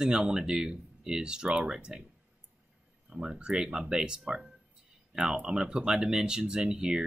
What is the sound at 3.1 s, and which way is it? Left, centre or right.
Speech, centre.